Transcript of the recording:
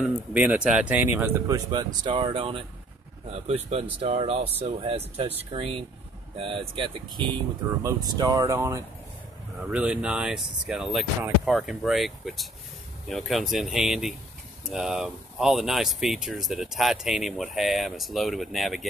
Being a titanium, has the push button start on it. Push button start also has a touch screen. It's got the key with the remote start on it. Really nice. It's got an electronic parking brake, which comes in handy. All the nice features that a titanium would have. It's loaded with navigation.